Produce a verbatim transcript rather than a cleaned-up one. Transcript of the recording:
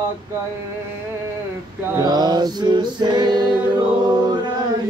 कर प्यास से रो रही।